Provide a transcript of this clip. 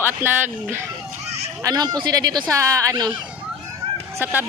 At anuhan po sila dito sa ano, sa tabi.